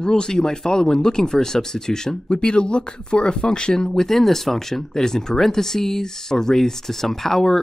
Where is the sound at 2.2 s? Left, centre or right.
Left.